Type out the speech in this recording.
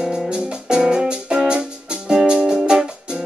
(no speech)